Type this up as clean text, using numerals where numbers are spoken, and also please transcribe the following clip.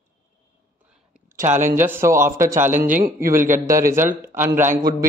Challenges. So after challenging, you will get the result and rank would be.